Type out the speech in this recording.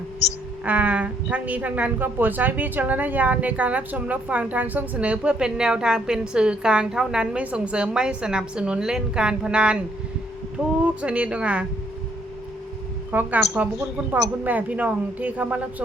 ทั้งนี้ทั้งนั้นก็โปรดใช้วิจารณญาณในการรับชมรับฟังทางช่องเสนอเพื่อเป็นแนวทางเป็นสื่อกลางเท่านั้นไม่ส่งเสริมไม่สนับสนุนเล่นการพนัน ทุกชนิดนะคะ ขอกราบขอบพระคุณคุณพ่อคุณแม่พี่น้องที่เข้ามารับชม